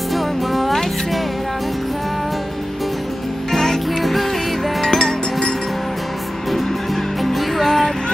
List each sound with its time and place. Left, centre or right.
0.1 s music: centre
3.5 s music: centre
4.8 s music: centre
7.2 s music: centre